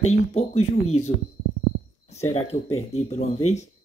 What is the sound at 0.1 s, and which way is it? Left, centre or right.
Speech, left.